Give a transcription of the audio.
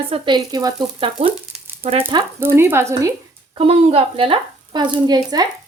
असं तेल किंवा तूप टाकून पराठा दोन्ही बाजूनी खमंग आपल्याला भाजून घ्यायचा आहे.